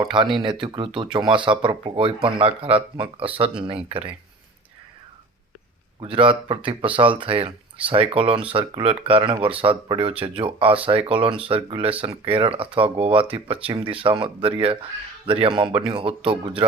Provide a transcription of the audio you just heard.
માવઠાની નૈઋત્ય ઋતુ ચોમાસા પર કોઈપણ નકારાત્મક અસર નહીં કરે. ગુજરાત પરથી પસાર થયેલ સાયક્લોન સર્ક્યુલેશન કારણે વરસાદ પડ્યો છે. જો આ સાયક્લોન સર્ક્યુલેશન કેરળ અથવા ગોવાથી પશ્ચિમ દિશામાં દરિયામાં બન્યું હોત તો ગુજરાત.